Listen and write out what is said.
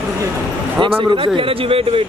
हाँ मैम रुक जाइए। Kiara ji wait wait.